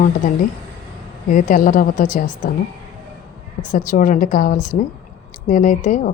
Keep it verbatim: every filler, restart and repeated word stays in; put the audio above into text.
ఉంటుందండి. ఇది తెల్ల రవ్వతో చేస్తాను. ఒకసారి చూడండి కావాల్సినవి. నేనైతే.